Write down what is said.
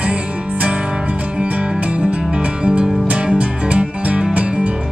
(no speech)